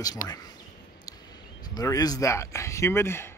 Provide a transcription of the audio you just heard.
This morning. So there is that. Humid.